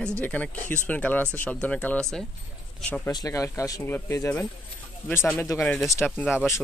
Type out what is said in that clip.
এখানে হিউজ পরিমাণ কালার আছে, সব ধরনের কালার আছে। শপে আসলে কালেকশনগুলো পেয়ে যাবেন। বেশ, আমি দোকানের অ্যাড্রেসটা আপনাদের আবার।